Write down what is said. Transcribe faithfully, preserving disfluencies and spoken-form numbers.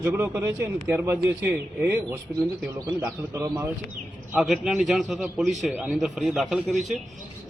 ઝઘડો કરે છે અને ત્યારબાદ જે છે એ હોસ્પિટલની અંદર તે લોકોને દાખલ કરવામાં આવે છે. આ ઘટનાની જાણ થતાં પોલીસે આની અંદર ફરિયાદ દાખલ કરી છે.